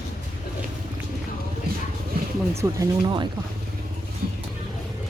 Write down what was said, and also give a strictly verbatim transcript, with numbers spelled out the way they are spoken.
เบิ่งสุดให้หนูน้อยก่อน.